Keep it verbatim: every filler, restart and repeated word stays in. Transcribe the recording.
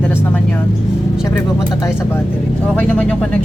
Dalas naman yon. Siyempre, pupunta tayo sa battery. So, okay naman yung connection.